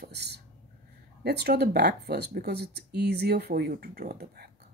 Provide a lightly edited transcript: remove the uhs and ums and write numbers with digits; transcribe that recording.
First. Let's draw the back first because it's easier for you to draw the back.